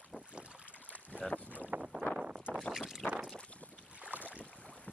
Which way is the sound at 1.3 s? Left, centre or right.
Left.